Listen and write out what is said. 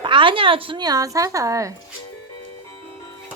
아니야, 준이야, 살살.